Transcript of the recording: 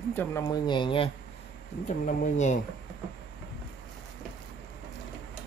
950.000 nha, 950.000.